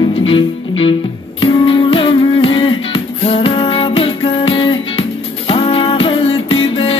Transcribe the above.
क्यों लम्हे खराब करे आ गलती।